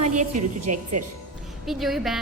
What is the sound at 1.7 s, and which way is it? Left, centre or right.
Speech, centre.